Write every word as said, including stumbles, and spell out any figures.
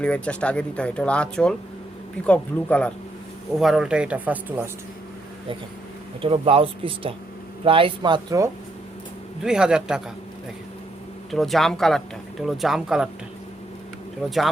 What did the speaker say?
Delivery চার্জটা আগে দিতে হয়। এটা হলো আঁচল, peacock blue colour, ওভারঅলটা এটা first to last. দেখেন, এটা হলো ব্লাউজ পিসটা, প্রাইস মাত্র দুই হাজার টাকা। দেখেন, এটা হলো জাম কালারটা, এটা হলো জাম কালারটা, এটা হলো জাম।